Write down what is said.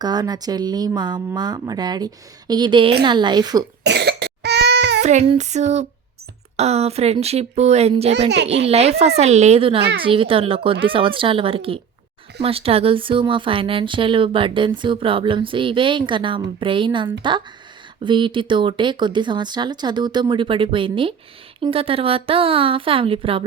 నా చెల్లి, మా అమ్మ, మా డాడీ, ఇదే నా life. Friends, friendship, enjoyment, ఈ లైఫ్ అసలు లేదు నా జీవితంలో కొద్ది సంవత్సరాల వరకు. మా స్ట్రగుల్స్, మా financial burdens, problems ఇవే. ఇంకా నా బ్రెయిన్ అంతా వీటితోటే కొద్ది సంవత్సరాలు చదువుతో ముడిపడిపోయింది. ఇంకా తర్వాత ఫ్యామిలీ ప్రాబ్లమ్.